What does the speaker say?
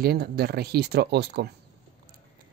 Del registro OSCOM.